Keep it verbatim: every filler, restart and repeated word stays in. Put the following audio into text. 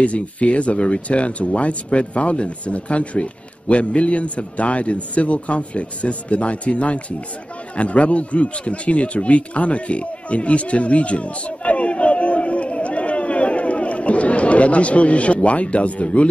Raising fears of a return to widespread violence in a country where millions have died in civil conflicts since the nineteen nineties and rebel groups continue to wreak anarchy in eastern regions. Why does the ruling